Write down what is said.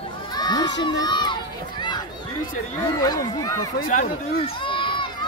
Vur şimdi. Gir içeri gir. Vur oğlum vur, kafayı koru. İçeride dövüş.